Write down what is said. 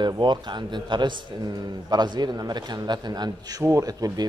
Work and interest in Brazil, in American Latin, and sure it will be.